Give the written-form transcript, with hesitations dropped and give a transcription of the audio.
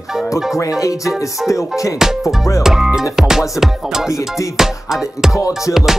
But Grand Agent is still king, for real. And if I wasn't, I'd be a diva. I didn't call Jill.